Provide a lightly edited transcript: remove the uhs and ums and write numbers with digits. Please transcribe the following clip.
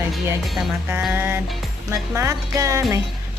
Lagi ya kita makan. Mat makan nih.